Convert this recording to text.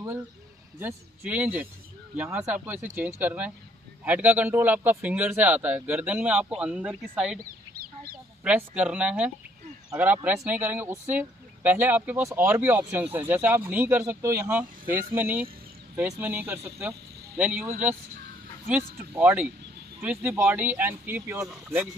Will just change it. यहाँ से आपको इसे चेंज करना है। हेड का कंट्रोल आपका फिंगर से आता है, गर्दन में आपको अंदर की साइड प्रेस करना है। अगर आप प्रेस नहीं करेंगे, उससे पहले आपके पास और भी ऑप्शंस हैं। जैसे आप नहीं कर सकते हो यहाँ फेस में नहीं कर सकते हो, then you will just twist the body and keep your leg.